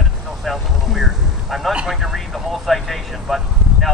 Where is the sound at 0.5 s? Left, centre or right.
Centre.